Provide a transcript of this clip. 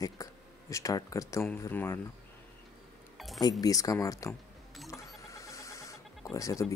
एक स्टार्ट करता हूँ फिर मारना। एक 20 का मारता हूँ वैसे तो।